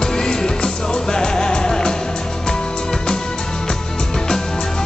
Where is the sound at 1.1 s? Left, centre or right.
Centre.